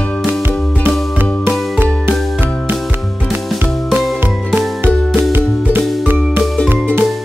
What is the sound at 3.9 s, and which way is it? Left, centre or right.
Music, centre.